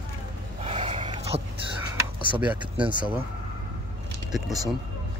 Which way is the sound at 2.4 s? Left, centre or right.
Centre.